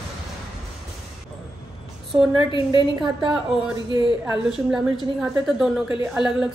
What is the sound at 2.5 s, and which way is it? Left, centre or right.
Speech, centre.